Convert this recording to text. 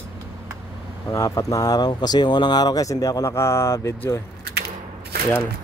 Pang-apat na araw. Kasi yung unang araw guys, hindi ako naka-video eh. Yan.